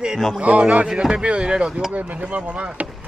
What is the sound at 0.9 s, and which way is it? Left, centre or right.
Speech, centre.